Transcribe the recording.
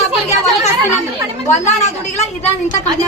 ಒಂದಾನ ದುಡಿಗಿಲ್ಲ, ಇದ ಇಂಥ ಕಂಪ್ನಿ.